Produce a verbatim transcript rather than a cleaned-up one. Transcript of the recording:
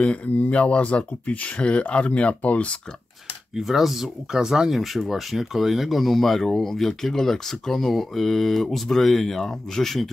Miała zakupić Armia Polska. I wraz z ukazaniem się właśnie kolejnego numeru Wielkiego Leksykonu Uzbrojenia, wrzesień.